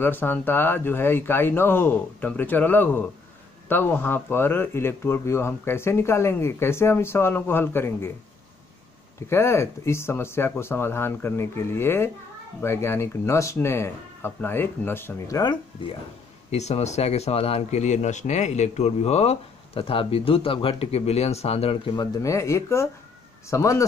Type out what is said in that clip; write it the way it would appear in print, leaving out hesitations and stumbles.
सांद्रता जो है इकाई न हो, टेम्परेचर अलग हो, तब वहाँ पर इलेक्ट्रोड विभव हम कैसे निकालेंगे, कैसे हम इस सवालों को हल करेंगे। ठीक है, तो इस समस्या को समाधान करने के लिए वैज्ञानिक नर्न्स्ट ने अपना एक नर्न्स्ट समीकरण दिया। इस समस्या के समाधान के लिए नर्न्स्ट ने इलेक्ट्रोड विभव तथा विद्युत अपघट्य के विलयन सांद्रण के मध्य में एक संबंध।